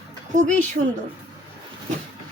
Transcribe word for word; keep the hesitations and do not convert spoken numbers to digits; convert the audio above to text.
খুবই সুন্দর।